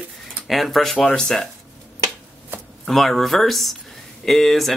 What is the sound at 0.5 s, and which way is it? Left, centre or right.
Speech, centre.